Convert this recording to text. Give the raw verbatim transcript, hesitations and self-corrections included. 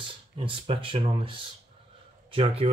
Inspection on this Jaguar.